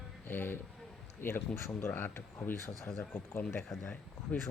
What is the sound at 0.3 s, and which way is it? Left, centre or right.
Speech, left.